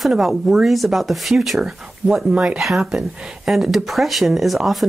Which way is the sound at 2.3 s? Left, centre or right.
Centre.